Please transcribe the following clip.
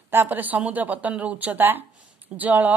ତାପରେ ସମୁଦ୍ର ପତନର ଉଚ୍ଚତା, ଜଳ।